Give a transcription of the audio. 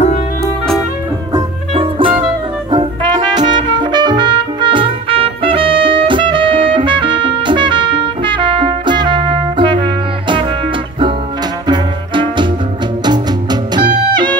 (no speech)